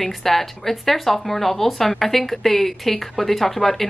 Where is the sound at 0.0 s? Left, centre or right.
Centre.